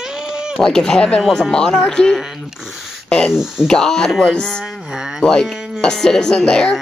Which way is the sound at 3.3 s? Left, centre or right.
Centre.